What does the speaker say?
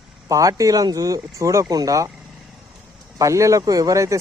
పార్టీలను చూడకుండా పల్లెలకు ఎవరైతే